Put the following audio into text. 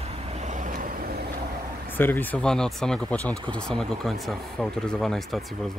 Serwisowane od samego początku do samego końca w autoryzowanej stacji Volkswagena.